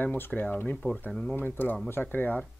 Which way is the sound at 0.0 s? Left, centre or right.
Left.